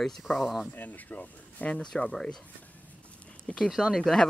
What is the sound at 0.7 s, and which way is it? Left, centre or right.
Speech, left.